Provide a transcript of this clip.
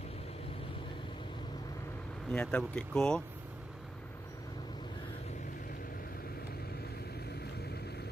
Ni atas Bukit Ko.